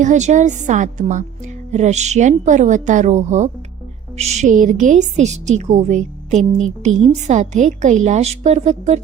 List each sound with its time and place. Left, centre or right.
0.0 s a woman's voice: right